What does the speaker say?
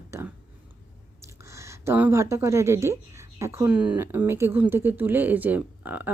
তো আমার ভর্তা করা রেডি। এখন মেয়েকে ঘুম থেকে তুলে এই যে।